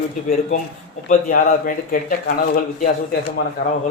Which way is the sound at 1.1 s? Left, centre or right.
Left.